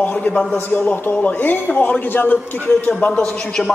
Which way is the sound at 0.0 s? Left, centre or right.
Left.